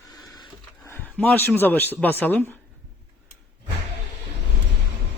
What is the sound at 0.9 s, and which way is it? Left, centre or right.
Speech, left.